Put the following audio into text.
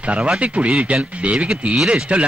തറവാട്ടി കുടിയിരിക്കാൻ ദേവിക്ക് തീരെ ഇഷ്ടമല്ല.